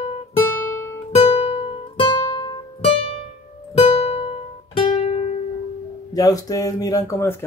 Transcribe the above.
Ya ustedes miran cómo les queda.